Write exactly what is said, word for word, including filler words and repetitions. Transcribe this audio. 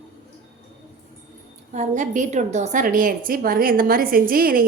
பாருங்கள், beetroot dosa ready ஆயிடுச்சு. பாருங்கள், இந்த மாதிரி செஞ்சு நீங்கள்.